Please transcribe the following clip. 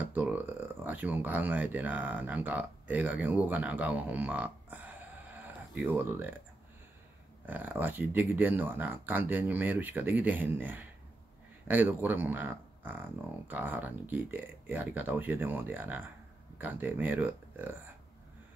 っとる。わしも考えてな、なんか、ええ加減動かなあかんわ、ほんま。いうことで。わしできてんのはな、官邸にメールしかできてへんねん。やけどこれもな、川原に聞いて、やり方教えてもうてやな。官邸メール。